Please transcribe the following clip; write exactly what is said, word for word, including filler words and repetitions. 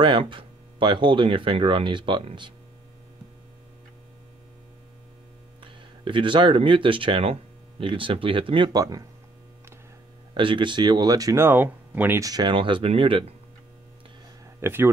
Ramp by holding your finger on these buttons. If you desire to mute this channel, you can simply hit the mute button. As you can see, it will let you know when each channel has been muted. If you would